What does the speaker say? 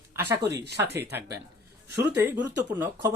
আশা করি সাথেই থাকবেন। শুরুতেই গুরুত্বপূর্ণ খবর।